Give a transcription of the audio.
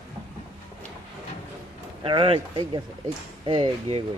এই, এই গেছে, এই, এই গিয়ে গই।